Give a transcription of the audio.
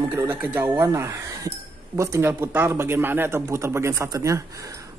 Mungkin udah kejauhan, nah bos tinggal putar bagian magnet atau putar bagian starternya.